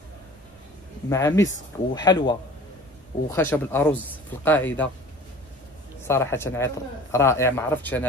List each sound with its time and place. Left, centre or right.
1.0 s a man's voice: centre
6.0 s a man's voice: centre